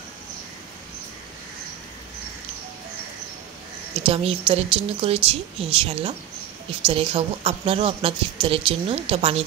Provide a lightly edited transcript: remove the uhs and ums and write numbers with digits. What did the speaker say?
এটা আমি ইফতারের জন্য করেছি, ইনশাল্লাহ ইফতারে খাবো। আপনারাও আপনাদের ইফতারের জন্য এটা বানিয়ে।